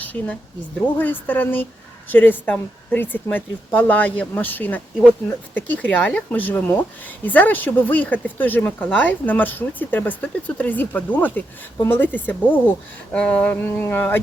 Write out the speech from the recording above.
Машина, і з другої сторони через там 30 метрів палає машина. І от в таких реаліях ми живемо. І зараз, щоб виїхати в той же Миколаїв на маршрутці, треба 100-500 разів подумати, помолитися Богу.